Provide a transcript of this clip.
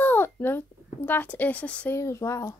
Oh, no, that is the same as well.